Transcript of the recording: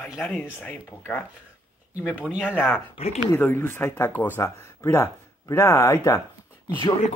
Bailar en esa época y me ponía la... ¿Para qué le doy luz a esta cosa? Esperá, esperá, ahí está. Y yo